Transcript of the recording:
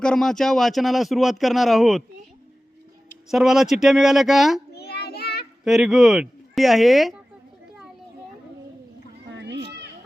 कर्माच्या वाचनाला सुरुवात करणार आहोत. सर्वाला चिठ्ठ्या मिळाल्या का? Very good. आहे.